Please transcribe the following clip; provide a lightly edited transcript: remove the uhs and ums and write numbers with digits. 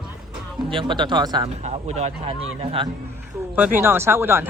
เยื้องปตทสามพร้าวอุดรธานีนะคะ เพื่อนพี่น้องชาวอุดร